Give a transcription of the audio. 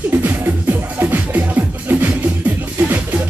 (no speech)